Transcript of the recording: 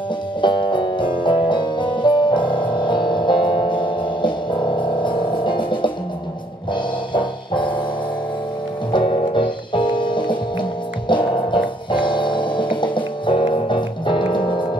(no speech)